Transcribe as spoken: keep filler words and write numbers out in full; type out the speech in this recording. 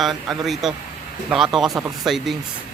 Ano rito, nakatoka sa pagsasidings.